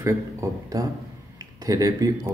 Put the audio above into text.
Effect of the therapy.